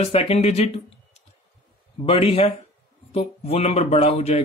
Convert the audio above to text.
Second digit बड़ी है तो वो नंबर बड़ा हो जाएगा।